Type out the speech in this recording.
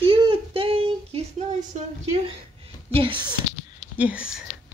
You, thank you. It's nice of you. Yes, yes.